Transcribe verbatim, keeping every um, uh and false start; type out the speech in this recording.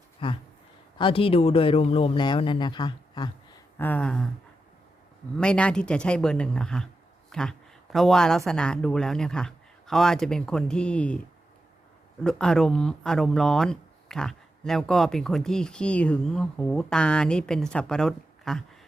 ค่ะ เท่าที่ดูโดยรวมๆแล้วนั่นนะคะค่ะ ไม่น่าที่จะใช่เบอร์หนึ่งอะค่ะค่ะ เพราะว่าลักษณะดูแล้วเนี่ยค่ะ เขาอาจจะเป็นคนที่ อารมณ์อารมณ์ร้อนค่ะ แล้วก็เป็นคนที่ขี้หึงหูตานี่เป็นสับปะรดค่ะ